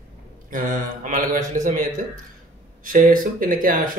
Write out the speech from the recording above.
അമാൽഗമേഷന്റെ സമയത്ത് ഷെയർസും പിന്നെ ക്യാഷും.